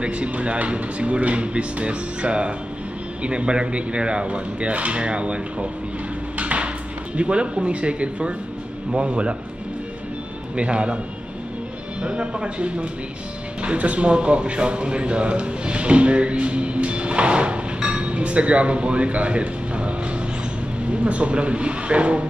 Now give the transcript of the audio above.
Nagsimula yung siguro yung business sa Barangay Inarawan, kaya Inarawan Coffee. Hindi ko alam kung may second floor. Mukhang wala. May harang. Pero napaka-chill ng place. It's a small coffee shop. Ang ganda. So very Instagrammable kahit hindi man sobrang liit. Pero